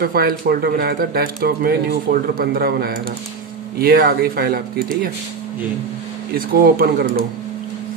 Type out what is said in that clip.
File folder बनाया था, desktop में न्यू फोल्डर 15 बनाया था। ये आ गई फाइल आपकी, ठीक है जी। इसको ओपन कर लो।